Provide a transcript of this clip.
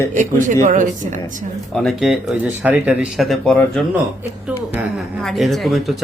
21 দিয়ে করা হয়েছে, হ্যাঁ। আচ্ছা। অনেকে ওই যে শাড়ি টাড়ির সাথে পরার জন্য একটু হ্যাঁ, এরকম একটু।